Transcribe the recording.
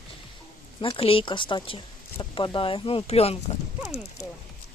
Наклейка, кстати, отпадає. Ну, пленка. Та ну то.